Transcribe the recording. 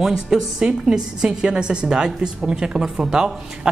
Eu sempre senti a necessidade, principalmente na câmera frontal,